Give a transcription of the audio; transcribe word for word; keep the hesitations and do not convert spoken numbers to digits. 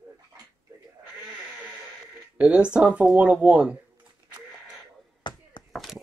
It is time for one of one.